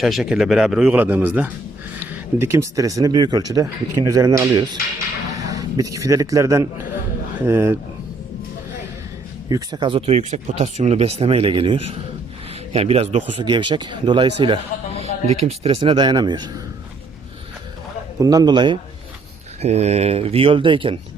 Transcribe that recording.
Çay şekerle beraber uyguladığımızda dikim stresini büyük ölçüde bitkinin üzerinden alıyoruz. Bitki fideliklerden yüksek azot ve yüksek potasyumlu besleme ile geliyor. Yani biraz dokusu gevşek. Dolayısıyla dikim stresine dayanamıyor. Bundan dolayı viyoldeyken